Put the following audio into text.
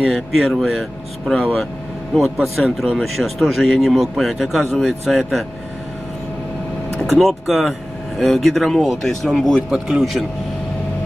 Первое справа, ну вот по центру оно сейчас, тоже я не мог понять. Оказывается, это кнопка гидромолота, если он будет подключен.